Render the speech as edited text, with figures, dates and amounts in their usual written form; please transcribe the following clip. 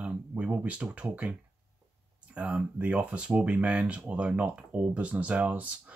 We will be still talking. The office will be manned, although not all business hours.